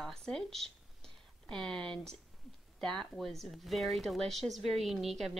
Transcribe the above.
Sausage, and that was very delicious, very unique. I've